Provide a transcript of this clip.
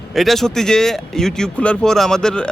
এটা সত্যি যে ইউটিউব খোলার পর আমাদের